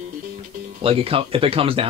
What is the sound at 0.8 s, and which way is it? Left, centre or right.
Speech, right.